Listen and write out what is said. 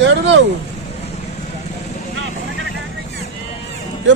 ఏడున్నావు?